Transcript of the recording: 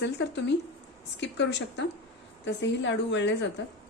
तर तुम्ही स्किप करू शकता, तसेही लाडू वळले जातात.